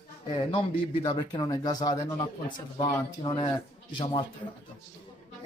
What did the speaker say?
Non bibita perché non è gasata e non ha conservanti, non è, diciamo, alterata.